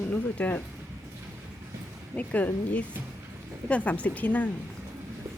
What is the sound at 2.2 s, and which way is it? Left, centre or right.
Speech, left.